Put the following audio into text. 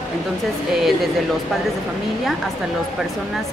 Entonces, desde los padres de familia hasta las personas.